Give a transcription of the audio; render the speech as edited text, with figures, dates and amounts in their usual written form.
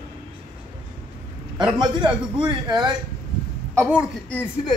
Arab madila ka guuri eelay abuurki iirsida.